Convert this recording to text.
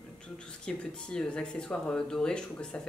Tout ce qui est petits accessoires dorés, je trouve que ça fait